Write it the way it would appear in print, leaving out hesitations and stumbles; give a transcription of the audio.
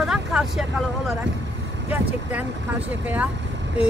Buradan Karşıyakalı olarak gerçekten Karşıyaka'ya.